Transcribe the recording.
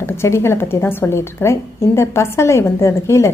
செடிகளை பற்றி தான் சொல்லிகிட்டு இருக்கிறேன். இந்த பசலை வந்து அது கீழே.